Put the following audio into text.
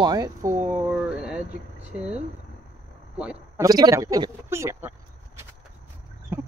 Quiet for an adjective. Quiet.